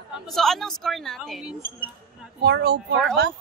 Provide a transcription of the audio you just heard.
So, anong score natin? 404 ba?